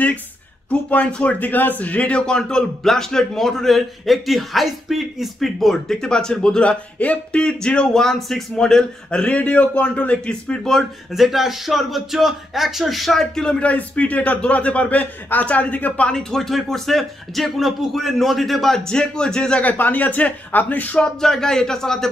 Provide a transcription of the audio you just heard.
6 2.4 gigahertz radio control brushless মোটরের একটি high speed speed boat. দেখতে পাচ্ছেন বন্ধুরা, FT016 model radio control একটি স্পিড বোট, যেটা সর্বোচ্চ 160 কিলোমিটার স্পিডে এটা দৌড়াতে পারবে। আর চারিদিকে পানি থই থই করছে, যে কোনো পুকুরে, নদীতে বা যে জায়গায় পানি আছে আপনি সব জায়গায় এটা চালাতে।